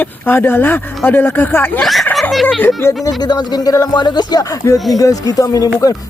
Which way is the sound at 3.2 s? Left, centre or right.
Left.